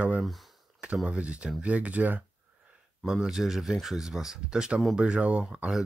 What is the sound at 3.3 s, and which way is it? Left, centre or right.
Speech, centre.